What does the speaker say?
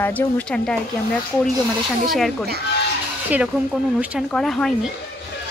যে অনুষ্ঠানটা আর কি আমরা করি, তোমাদের সঙ্গে শেয়ার করি, সেরকম কোনো অনুষ্ঠান করা হয়নি।